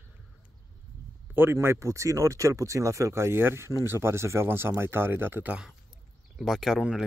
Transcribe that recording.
Ori mai puțin, ori cel puțin la fel ca ieri. Nu mi se pare să fie avansat mai tare de atâta. Ba chiar unele.